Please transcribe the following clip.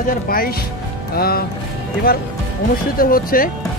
2022 এবার অনুষ্ঠিত হচ্ছে।